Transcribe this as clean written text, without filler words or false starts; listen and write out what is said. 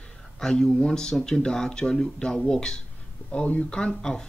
And you want something that actually that works, or you can't.